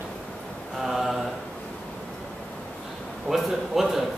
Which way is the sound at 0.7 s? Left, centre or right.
Centre.